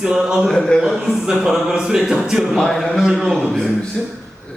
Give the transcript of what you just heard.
Alın, alın size para para sürekli atıyorum. Aynen öyle oldu bizim için.